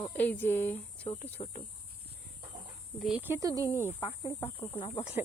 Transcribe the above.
এই যে ছোট ছোট, রেখে তো দিনই, পাকলে পাকুক না পাকলে।